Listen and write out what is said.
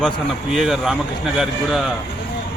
అన్న పిఏ గారు రామకృష్ణ గారికి కూడా.